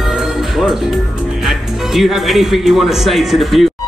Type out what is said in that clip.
Of course. And do you have anything you want to say to the beautiful?